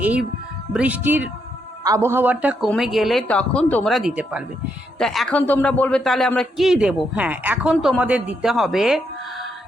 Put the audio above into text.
এই বৃষ্টির আবহাওয়াটা কমে গেলে তখন তোমরা দিতে পারবে। তা এখন তোমরা বলবে তাহলে আমরা কী দেব? হ্যাঁ, এখন তোমাদের দিতে হবে।